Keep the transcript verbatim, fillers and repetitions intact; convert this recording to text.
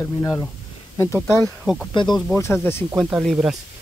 Terminarlo. En total ocupé dos bolsas de cincuenta libras.